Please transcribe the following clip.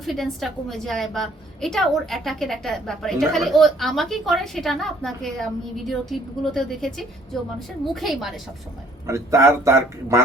কনফিডেন্সটা কমে যায়, বা এটা ওর অ্যাটাকের একটা ব্যাপার। এটা খালি ও আমাকেই করে সেটা না, আপনাকে আমি ভিডিও ক্লিপগুলোতেও দেখেছি যে ও মানুষের মুখেই মারে সবসময়। মানে তার তার।